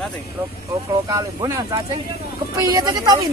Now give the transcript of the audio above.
Lokal mbok nek cacing kepiye to kita?